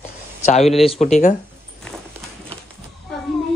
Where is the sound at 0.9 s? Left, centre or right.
Left.